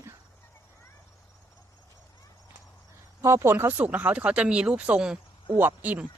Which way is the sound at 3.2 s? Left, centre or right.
Right.